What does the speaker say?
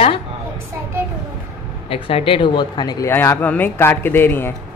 Excited हूँ बहुत खाने के लिए। और यहाँ पे मम्मी काट के दे रही हैं।